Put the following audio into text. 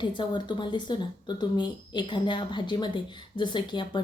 ठेचा वर तुम्हाला दिसतो ना, तो तुम्ही एखाद्या भाजीमध्ये, जसं की आपण.